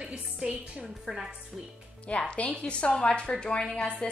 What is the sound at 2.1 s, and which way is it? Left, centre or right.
A woman's voice, left.